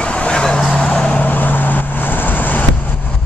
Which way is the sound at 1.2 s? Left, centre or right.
Left.